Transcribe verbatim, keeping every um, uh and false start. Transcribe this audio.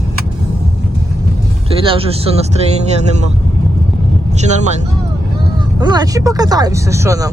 То Ілля вже все, настроєння нема. Чи нормально? Ну, а чи покатаємося, що нам?